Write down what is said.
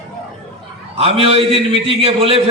আমি ওই দিন মিটিংয়ে বলে।